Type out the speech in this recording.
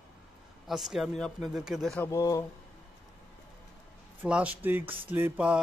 আজকে আমি আপনাদেরকে দেখাবো প্লাস্টিক স্লিপার।